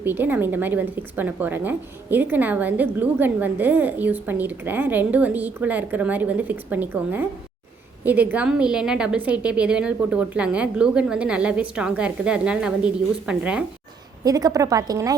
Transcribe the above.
திருப்பிட்டு நம்ம இந்த மாதிரி வந்து ஃபிக்ஸ் பண்ண போகிறோங்க. இதுக்கு நான் வந்து க்ளூகன் வந்து யூஸ் பண்ணியிருக்கிறேன். ரெண்டும் வந்து ஈக்குவலாக இருக்கிற மாதிரி வந்து ஃபிக்ஸ் பண்ணிக்கோங்க. இது கம் இல்லைன்னா double side tape எது வேணாலும் போட்டு ஒட்டலாங்க. க்ளூகன் வந்து நல்லாவே ஸ்ட்ராங்காக இருக்குது, அதனால நான் வந்து இது யூஸ் பண்ணுறேன். இதுக்கப்புறம் பார்த்தீங்கன்னா